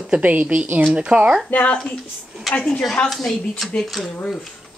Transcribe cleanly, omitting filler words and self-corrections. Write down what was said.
The baby in the car. Now, I think your house may be too big for the roof.